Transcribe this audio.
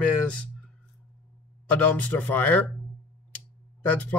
Is a dumpster fire. That's